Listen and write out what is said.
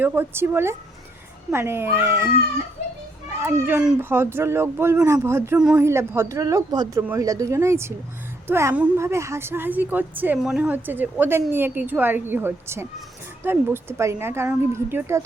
করছি বলে মানে একজন ভদ্রলোক বলবো না ভদ্র মহিলা, ভদ্রলোক ভদ্রমহিলা দুজনেই ছিল। তো এমনভাবে হাসাহাসি করছে, মনে হচ্ছে যে ওদের নিয়ে কিছু আর কি হচ্ছে। তো আমি বুঝতে পারি না, কারণ কি ভিডিওটা।